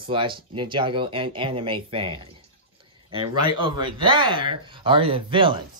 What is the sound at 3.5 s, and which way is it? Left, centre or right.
Speech, centre.